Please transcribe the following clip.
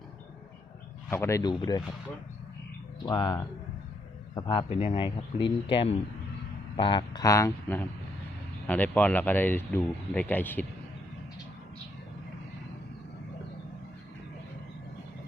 เราก็ได้ดูไปด้วยครับ ว่า สภาพเป็นยังไงครับ ลิ้นแก้ม ปากค้างนะครับ เราได้ป้อนเราก็ได้ดูได้ใกล้ชิด